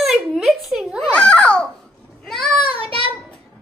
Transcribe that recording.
Like mixing up. No! No, that.